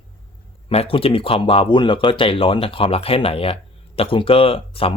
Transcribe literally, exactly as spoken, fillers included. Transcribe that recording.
แม้คุณจะมีความว้าวุ่นแล้วก็ใจร้อนทางความรักแค่ไหนอะแต่คุณก็สามารถ